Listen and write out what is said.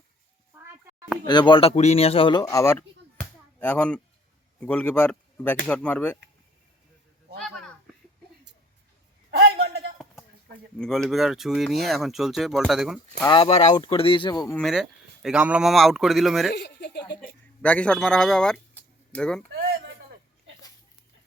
এই যে বলটা কুড়িয়ে নিয়ে আসা হলো আবার। এখন গোলকিপার ব্যাকি শট মারবে। গোলকিপার ছুঁয়ে নিয়ে এখন চলছে বলটা, দেখুন আবার আউট করে দিয়েছে মেরে। এই গামলা মামা আউট করে দিল মেরে। ব্যাকি শট মারা হবে আবার, দেখুন।